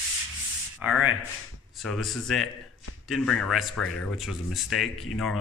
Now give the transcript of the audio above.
All right, so this is it. Didn't bring a respirator, which was a mistake. You normally